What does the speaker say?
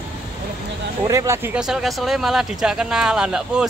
Urip lagi kesel-kesele malah dijak kenalan, ndak.